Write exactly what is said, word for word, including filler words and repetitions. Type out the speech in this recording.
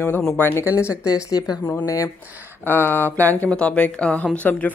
में तो हम लोग बाहर निकल नहीं सकते, इसलिए फिर हम लोगों ने प्लान के मुताबिक हम सब जो।